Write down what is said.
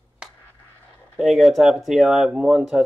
There you go, Tapatio. I have one touch.